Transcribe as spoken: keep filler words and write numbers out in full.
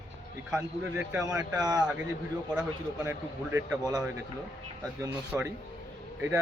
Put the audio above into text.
এই খানপুরের রেটটা আমার একটা আগে যে ভিডিও করা হয়েছিল ওখানে একটু ভুল রেটটা বলা হয়ে গেছিলো, তার জন্য সরি। এটা।